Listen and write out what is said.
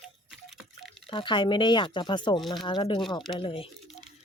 ถ้าใครไม่ได้อยากจะผสมนะคะ ก็ดึงออกได้เลย